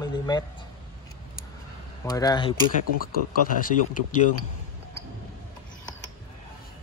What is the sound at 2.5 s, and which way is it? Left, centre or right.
Speech, left.